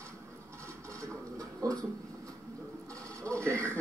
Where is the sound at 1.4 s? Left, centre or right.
Right.